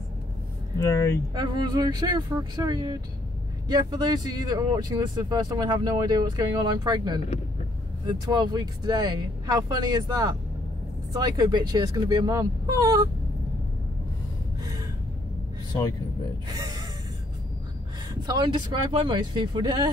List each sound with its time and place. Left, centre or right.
0.7 s speech: centre
1.3 s speech: centre
16.5 s speech: centre
18.2 s speech: centre